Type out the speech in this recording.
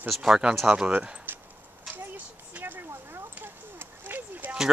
Just park on top of it. Yeah, you should see everyone. They're all parking like crazy down.